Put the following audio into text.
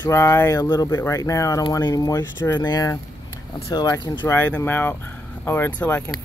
Dry a little bit right now. I don't want any moisture in there until I can dry them out, or until I can.